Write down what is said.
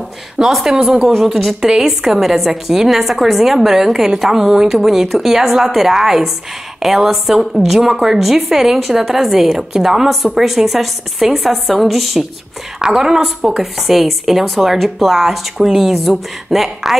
Nós temos um conjunto de 3 câmeras aqui, nessa corzinha branca, ele tá muito bonito, e as laterais, elas são de uma cor diferente da traseira, o que dá uma super sensação de chique. Agora o nosso Poco F6, ele é um celular de plástico liso, né?